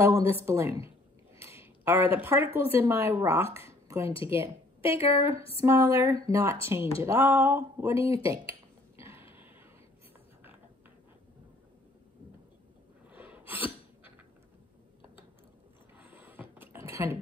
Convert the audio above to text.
On this balloon? Are the particles in my rock going to get bigger, smaller, not change at all? What do you think? I'm trying to